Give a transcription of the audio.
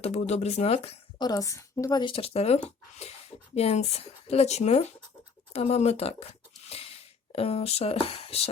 To był dobry znak. Oraz 24. Więc lecimy. A mamy tak.